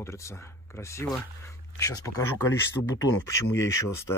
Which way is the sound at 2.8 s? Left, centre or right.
Left.